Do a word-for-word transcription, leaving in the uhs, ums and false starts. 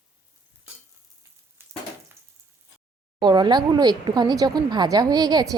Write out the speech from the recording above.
করলাগুলো একটুখানি যখন ভাজা হয়ে গেছে।